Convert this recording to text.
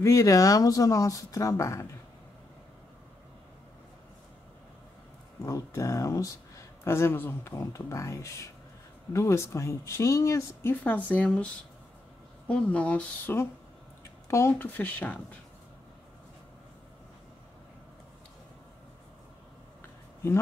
Viramos o nosso trabalho. Voltamos, fazemos um ponto baixo, duas correntinhas e fazemos o nosso ponto fechado. E